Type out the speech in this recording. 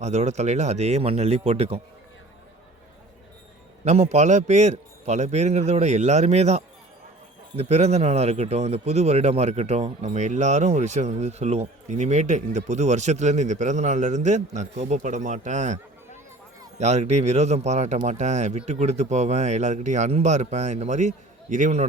அதோட தலையில் அதே மண்ணள்ளி போட்டுக்கும். நம்ம பல பேருங்கிறத விட எல்லாருமே தான் இந்த பிறந்த நாளாக இருக்கட்டும், இந்த புது வருடமாக இருக்கட்டும், நம்ம எல்லாரும் ஒரு விஷயம் வந்து சொல்லுவோம். இனிமேட்டு இந்த புது வருஷத்துலேருந்து, இந்த பிறந்த நாள்லேருந்து நான் கோபப்பட மாட்டேன், யாருக்கிட்டையும் விரோதம் பாராட்ட மாட்டேன், விட்டு கொடுத்து போவேன், எல்லாருக்கிட்டையும் அன்பாக இருப்பேன். இந்த மாதிரி இறைவனோட.